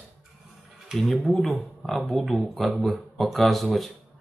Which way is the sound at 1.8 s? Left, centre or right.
Centre.